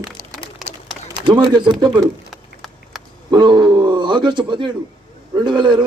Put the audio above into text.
సుమారుగా సెప్టెంబరు మనం ఆగస్టు 17, 2020.